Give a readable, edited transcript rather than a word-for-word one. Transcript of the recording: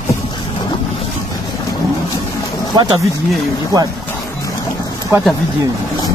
Kwata vidiyo eyo, gikwate. Kwata vidiyo eyo.